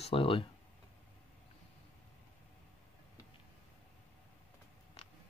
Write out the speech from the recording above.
Slightly.